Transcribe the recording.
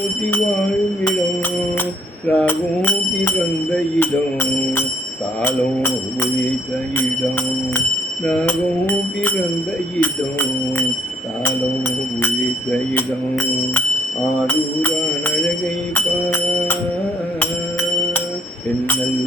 வாழும் இடம், ராகம் பிறந்த இடம், காலம் உதித்த இடம், ராகம் பிறந்த இடம், காலம் உதித்த இடம், ஆரூரான் அழகை பார். என்னல்.